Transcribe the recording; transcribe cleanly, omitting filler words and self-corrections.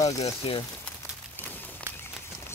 Progress here.